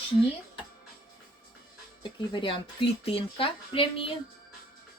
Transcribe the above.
Такий варіант клітинка прямі.